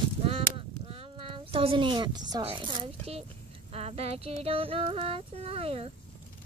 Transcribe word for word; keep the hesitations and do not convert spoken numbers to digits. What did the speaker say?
Mama, my mom That was an ant, sorry. I bet you don't know how to liar.